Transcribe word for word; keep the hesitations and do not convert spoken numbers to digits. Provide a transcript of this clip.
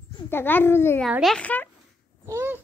Te agarro de la oreja.